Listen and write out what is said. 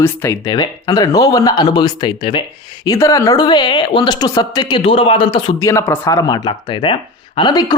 ಅನುಭವಿಸ್ತಾ ಇದ್ದೇವೆ, ಅಂದರೆ ನೋವನ್ನು ಅನುಭವಿಸ್ತಾ ಇದ್ದೇವೆ. ಇದರ ನಡುವೆ ಒಂದಷ್ಟು ಸತ್ಯಕ್ಕೆ ದೂರವಾದಂಥ ಸುದ್ದಿಯನ್ನು ಪ್ರಸಾರ ಮಾಡಲಾಗ್ತಾ ಇದೆ. ಅನಧಿಕೃತ.